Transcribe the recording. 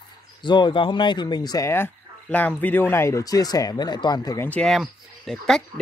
Rồi, và hôm nay thì mình sẽ làm video này để chia sẻ với lại toàn thể các anh chị em để cách.